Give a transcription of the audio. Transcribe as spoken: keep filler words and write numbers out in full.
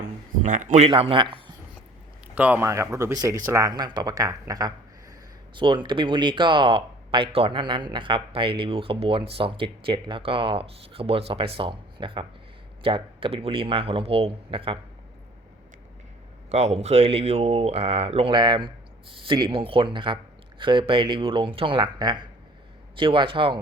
นะบุรีรัมย์นะ ก็มากับรถด่วนพิเศษอิสลางนั่งปรับอากาศนะครับ ส่วนกบินบุรีก็ไปก่อนหน้านั้นนะครับ ไปรีวิวขบวน สองเจ็ดเจ็ด แล้วก็ขบวน สองแปดสอง นะครับ จากกบินบุรีมาหัวลำโพงนะครับ ก็ผมเคยรีวิวโรงแรมสิริมงคลนะครับ เคยไปรีวิวลงช่องหลักนะ ชื่อว่าช่อง